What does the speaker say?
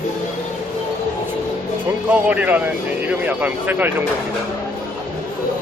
존커 거리라는 이름이 약간 무색할 정도입니다.